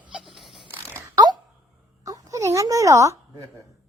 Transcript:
เอ้า เอ้าเป็นอย่างนั้นด้วยเหรอ